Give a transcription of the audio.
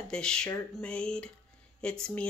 This shirt made. It's me.